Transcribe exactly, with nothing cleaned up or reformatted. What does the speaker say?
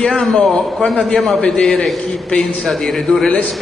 Andiamo, quando andiamo a vedere chi pensa di ridurre le spese,